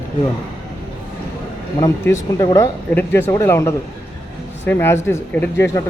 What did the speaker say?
ఇదిగోండి, మనం తీసుకుంటే కూడా ఎడిట్ చేస్తే కూడా ఇలా ఉండదు. Same as it is edit చేసినట్టు.